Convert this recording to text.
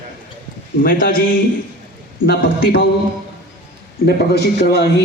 મહેતાજીના ભક્તિભાવને પ્રદર્શિત કરવા અહીં.